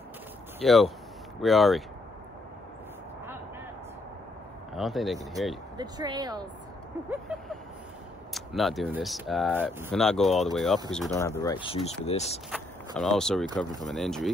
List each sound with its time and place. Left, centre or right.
0.7 s speech: centre
4.7 s speech: centre
5.8 s speech: centre
7.1 s speech: centre
12.4 s speech: centre